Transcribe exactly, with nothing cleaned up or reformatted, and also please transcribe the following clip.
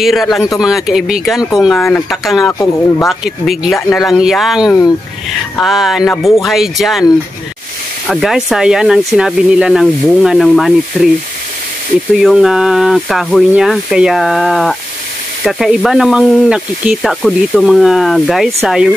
Bihira lang to, mga kaibigan, kung uh, nagtaka nga ako kung bakit bigla na lang yang uh, nabuhay dyan. Uh, guys, ayan ang sinabi nila ng bunga ng money tree. Ito yung uh, kahoy niya, kaya kakaiba namang nakikita ko dito, mga guys, uh, yung